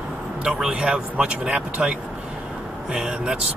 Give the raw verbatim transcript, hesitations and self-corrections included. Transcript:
Don't really have much of an appetite, and that's